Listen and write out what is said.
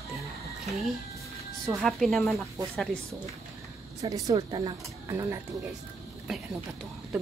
Okay? So, happy naman ako sa result. Sa resulta ng ano natin, guys. Ay, ano ba to?